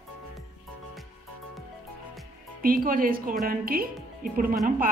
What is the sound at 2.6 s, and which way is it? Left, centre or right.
Speech, centre.